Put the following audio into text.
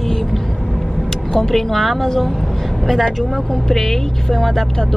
Comprei no Amazon. Na verdade, uma eu comprei, que foi um adaptador.